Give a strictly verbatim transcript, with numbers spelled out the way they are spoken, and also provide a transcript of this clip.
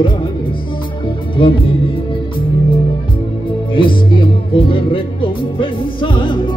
Morales, tú a mí. Es tiempo de recompensar.